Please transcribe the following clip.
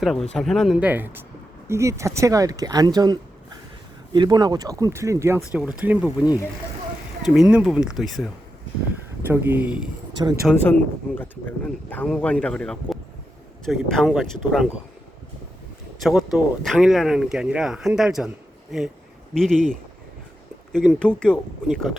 더라고요. 잘 해놨는데 이게 자체가 이렇게 안전, 일본하고 조금 틀린, 뉘앙스적으로 틀린 부분이 좀 있는 부분들도 있어요. 저기 저런 전선 부분 같은 경우는 방호관이라 그래갖고 저기 방호관 노란 거 저것도 당일날 하는 게 아니라 한 달 전에 미리, 여기는 도쿄니까.